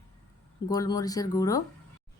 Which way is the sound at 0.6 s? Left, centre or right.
Centre.